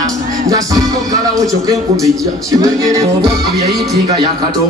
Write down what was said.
Nga singa oggalawo kyokka enkumijja oba okubye yiti nga yakado.